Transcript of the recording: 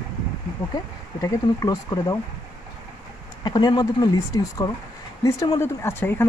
ওকে, এটাকে তুমি ক্লোজ করে দাও। এখন এর মধ্যে তুমি লিস্ট ইউজ করো। লিস্টের মধ্যে তুমি, আচ্ছা, এখানে।